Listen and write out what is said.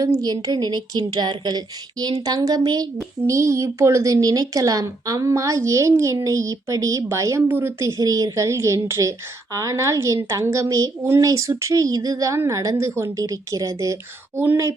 என்று நினைக்கின்றார்கள். என் தங்கமே, நீ இப்பொழுது நினைக்கலாம், அம்மா ஏன் என்னை இப்படி பயம்புறுத்துகிறீர்கள் என்று. ஆனால் என் தங்கமே, உன்னை சுற்றி இதுதான் நடந்து கொண்டிருக்கிறது. உன்னை